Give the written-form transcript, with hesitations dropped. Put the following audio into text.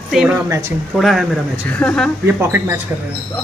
थोड़ा मैचिंग, थोड़ा है मेरा मैचिंग। ये पॉकेट मैच कर रहा है।